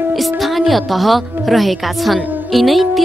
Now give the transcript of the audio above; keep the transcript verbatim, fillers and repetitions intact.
स्थानीय तह रहेका छन्। यिनै।